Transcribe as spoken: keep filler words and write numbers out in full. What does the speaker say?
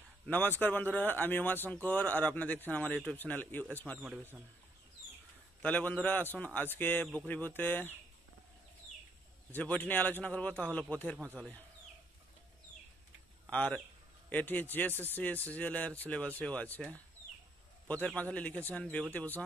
নমস্কার বন্ধুরা, আমি উমাশঙ্কর আর আপনারা দেখছেন আমার YouTube channel you smart motivation. তাহলে বন্ধুরা আসুন, আজকে বুক রিভিউতে যে বইটি নিয়ে আলোচনা করব তা হলো পথের পাঁচালী। আর এটি জেএসএসসি সিজিএল এর সিলেবাসেও আছে। পথের পাঁচালী লিখেছেন বিভূতিভূষণ।